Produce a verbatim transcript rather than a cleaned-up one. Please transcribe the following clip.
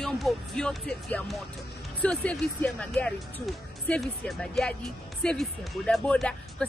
Vyombo vyote vya moto, sio service ya magari tu, service ya bajaji, service ya bodaboda, kwa.